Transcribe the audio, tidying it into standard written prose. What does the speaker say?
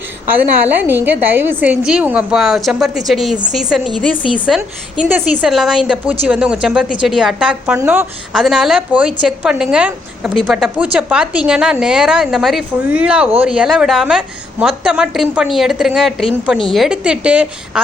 அதனால் நீங்கள் தயவு செஞ்சு உங்கள் செம்பருத்தி செடி சீசன், இது சீசன், இந்த சீசனில் தான் இந்த பூச்சி வந்து உங்கள் செம்பருத்தி செடியை அட்டாக் பண்ணும். அதனால் போய் செக் பண்ணுங்கள். அப்படிப்பட்ட பூச்சை பார்த்தீங்கன்னா நேராக இந்த மாதிரி ஃபுல்லாக ஒரு இலை விடாமல் மொத்தமாக ட்ரிம் பண்ணி எடுத்துருங்க. ட்ரிம் பண்ணி எடுத்துட்டு